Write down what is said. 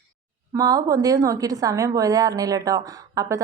മാവ് പൊന്തിയത് നോക്കിയിട്ട് സമയം പോയതേ അറിഞ്ഞില്ല കേട്ടോ. അപ്പോൾ.